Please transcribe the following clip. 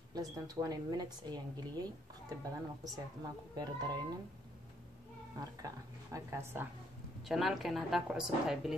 Less than 20 minutes ayaan geliyey, waqti badan maan ku beerdaraynin. Marka markaasa channelkeena haddaa ku cusub tahay.